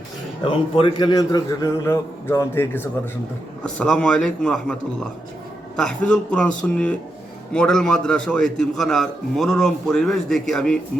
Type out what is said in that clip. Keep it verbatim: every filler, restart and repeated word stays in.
এবং পরীক্ষা নিয়ন্ত্রক জবান থেকে কিছু কথা শুনতে। আসসালামু আলাইকুম রহমতুল্লাহ। তাহফিজুল কোরআন সুন্নি মডেল মাদ্রাসা ও এতিমখানার মনোরম পরিবেশ দেখে আমি।